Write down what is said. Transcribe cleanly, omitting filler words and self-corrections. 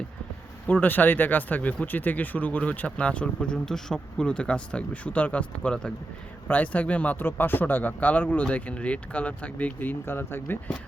পুরোটা শাড়িতে কাজ থাকবে, কুচি থেকে শুরু করে হচ্ছে আপনার আঁচল পর্যন্ত সবগুলোতে কাজ থাকবে, সুতার কাজ করা থাকবে। প্রাইস থাকবে মাত্র 500 টাকা। কালারগুলো দেখেন, রেড কালার থাকবে, গ্রিন কালার থাকবে।